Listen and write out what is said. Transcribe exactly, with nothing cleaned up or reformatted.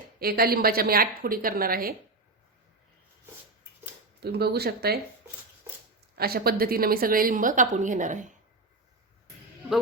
एका लिंबाच्या मी आठ फोडी करणार आहे. तुम्ही बघू शकताय, अशा पद्धतीनं मी सगळे लिंब कापून घेणार आहे. बघू.